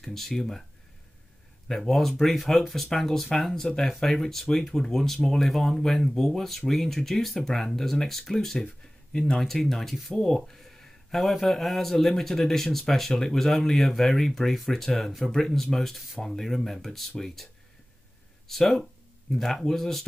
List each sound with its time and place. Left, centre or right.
0.0 s speech: centre
1.7 s speech: centre
9.1 s speech: centre
9.4 s speech: centre
18.5 s speech: centre